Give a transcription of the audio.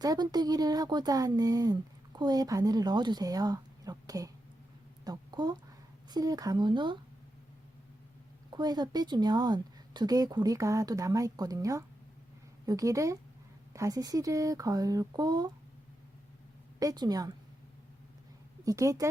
짧은뜨기를 하고자 하는 코에 바늘을 넣어주세요. 이렇게 넣고 실을 감은 후 코에서 빼주면 두 개의 고리가 또 남아있거든요. 여기를 다시 실을 걸고 빼주면 이게